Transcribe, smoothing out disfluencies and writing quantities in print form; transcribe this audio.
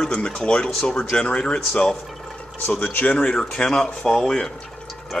Than the colloidal silver generator itself, so the generator cannot fall in.